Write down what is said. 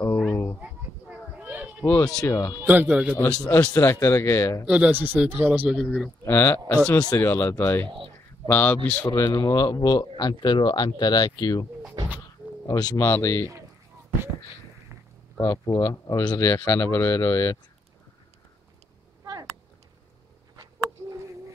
ئەو بۆ چییە؟ تراکتەرەکە. ئەوش تراکتەرەکەیە. ئەو داسی سەری تخوا ڕاست بەکرد بگرم. ئەچمە سەری وەڵا دوایی با بیسوڕێنمەوە بۆ ئەنتەر و ئەنتەراکی و ئەوش ماڵی پاپووە، ئەوش ڕیەکانە بەرەوێرەوەیەت.